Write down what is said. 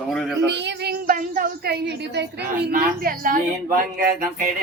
ನೀವ್ ಹಿಂಗ್ ಬಂದ್ ಅವ್ರ ಕೈ ಹಿಡಿಬೇಕ್ರಿ, ಹಿಂಗ್ ಎಲ್ಲಾರು. ನೀನ್ ಬಂಗ ನನ್ ಕೈ.